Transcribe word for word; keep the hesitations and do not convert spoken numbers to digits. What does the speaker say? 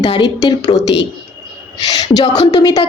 দারিদ্র্যের প্রতীক। যখন তুমি তাকে।